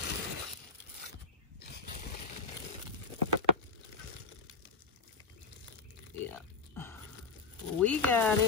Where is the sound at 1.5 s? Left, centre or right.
Left.